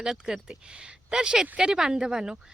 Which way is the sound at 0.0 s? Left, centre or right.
Centre.